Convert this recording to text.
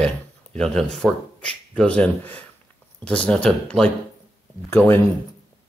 You don't have the fork goes in. It doesn't have to like go in.